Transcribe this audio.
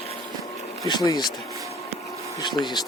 Пішли їсти. Пішли їсти.